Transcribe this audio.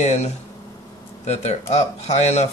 In that they're up high enough.